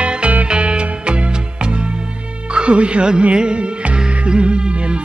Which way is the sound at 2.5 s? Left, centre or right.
Right.